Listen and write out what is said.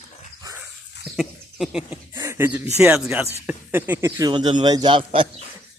এই যে পেঁয়াজ গাছ, সুমনজন ভাই যা পায়।